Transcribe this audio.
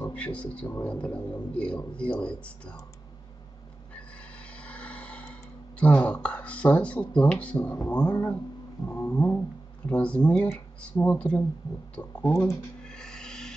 Вообще с этим рендерингом делается там? Так, size, да, все нормально. Угу. Размер смотрим, вот такой.